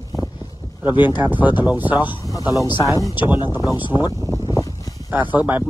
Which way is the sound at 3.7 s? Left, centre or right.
Left.